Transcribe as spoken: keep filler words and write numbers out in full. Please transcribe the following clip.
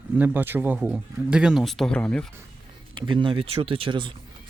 Не бачу вагу. дев'яносто грамів. Він навіть чути через.